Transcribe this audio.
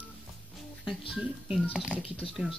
Aquí en esos flequitos que nos